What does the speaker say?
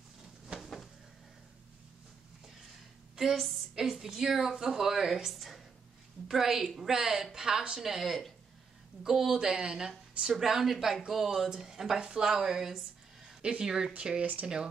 This is the year of the horse. Bright red, passionate, golden, surrounded by gold and by flowers. If you were curious to know